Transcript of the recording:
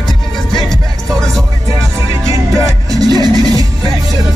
Big backs, told us hold it down till they get back. Yeah, get back to the.